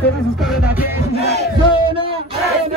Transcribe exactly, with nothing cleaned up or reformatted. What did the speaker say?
Zona.